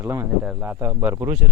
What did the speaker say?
ठरलं म्हणजे ठरलं. आता भरपूर उशीर.